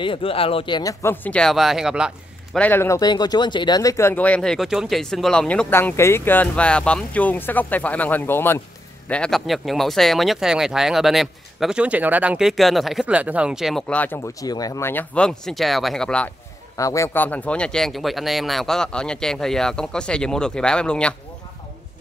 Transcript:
Cứ alo cho em nhé. Vâng, xin chào và hẹn gặp lại. Và đây là lần đầu tiên cô chú anh chị đến với kênh của em thì cô chú anh chị xin vui lòng nhấn nút đăng ký kênh và bấm chuông sát góc tay phải màn hình của mình để cập nhật những mẫu xe mới nhất theo ngày tháng ở bên em. Và cô chú anh chị nào đã đăng ký kênh thì hãy khích lệ tinh thần cho em một like trong buổi chiều ngày hôm nay nhé. Vâng, xin chào và hẹn gặp lại. Welcome thành phố Nha Trang, chuẩn bị anh em nào có ở Nha Trang thì có xe gì mua được thì báo em luôn nha.